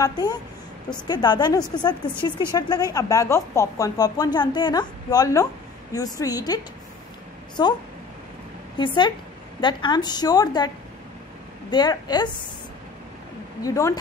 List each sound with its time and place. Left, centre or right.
0.0 s speech: centre
11.7 s speech: centre
13.6 s speech: centre